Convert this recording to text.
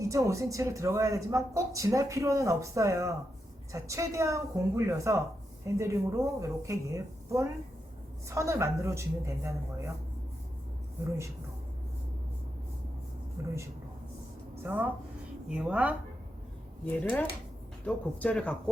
2.5cm를 들어가야 되지만 꼭 지날 필요는 없어요. 자, 최대한 공굴려서 핸들링으로 이렇게 예쁜 선을 만들어 주면 된다는 거예요. 이런 식으로. 이런 식으로. 그래서 얘와 얘를 또 곡자를 갖고.